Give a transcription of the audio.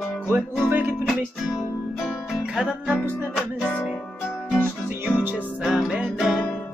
Ko je uvek i primisli, kada napuste me misli, što se juče sa mene.